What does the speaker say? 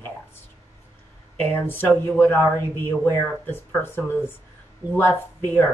past. And so you would already be aware if this person was left the earth.